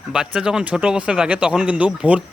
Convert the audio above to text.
বাচ্চা যখন ছোট অবস্থায় থাকে তখন কিন্তু ভর্তি।